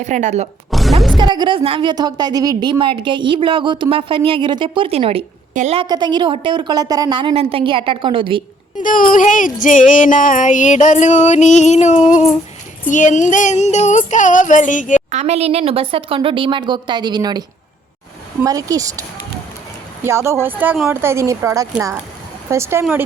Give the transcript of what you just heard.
Friend ಆದ್ಲು. ನಮಸ್ಕಾರ ಗುರುಸ್, ನಾವ್ ಇವತ್ತು ಹೋಗ್ತಾ ಇದೀವಿ ಡಿ ಮಾರ್ಟ್ಗೆ. ಈ ಬ್ಲಾಗು ತುಂಬಾ ಫನ್ನಿಯಾಗಿರುತ್ತೆ, ಪೂರ್ತಿ ನೋಡಿ. ಎಲ್ಲ ಅಕ್ಕ ತಂಗಿರು ಹೊಟ್ಟೆ ಉರ್ಕೊಳ್ಳೋ ಥರ ನಾನು ನನ್ನ ತಂಗಿ ಆಟ ಆಡ್ಕೊಂಡು ಹೋದ್ವಿ. ಒಂದು ಹೆಜ್ಜೆನ ಇಡಲು ನೀನು ಎಂದೆಂದು ಕಾವಲಿಗೆ. ಆಮೇಲೆ ಇನ್ನೇನು ಬಸ್ ಹತ್ಕೊಂಡು ಡಿ ಮಾರ್ಟ್ಗೆ ಹೋಗ್ತಾ ಇದೀವಿ ನೋಡಿ. ಮಲ್ಕಿಸ್ಟ್ ಯಾವುದೋ ಹೊಸದಾಗಿ ನೋಡ್ತಾ ಇದ್ದೀನಿ ಪ್ರಾಡಕ್ಟ್ನ, ಫಸ್ಟ್ ಟೈಮ್ ನೋಡಿ.